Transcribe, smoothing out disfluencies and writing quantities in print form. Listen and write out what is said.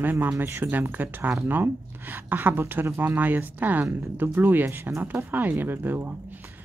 Mamy siódemkę czarną. Aha, bo czerwona jest ten, dubluje się. No to fajnie by było.